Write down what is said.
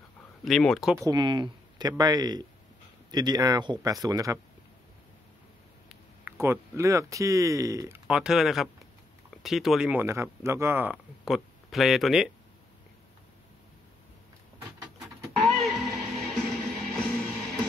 รีโมทควบคุมเทปใบ DDR 680 นะครับ กดเลือกที่ Other นะครับ ที่ตัวรีโมทนะครับ แล้วก็กด Play ตัวนี้